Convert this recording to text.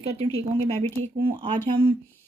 करती हूँ ठीक होंगे, मैं भी ठीक हूँ। आज हम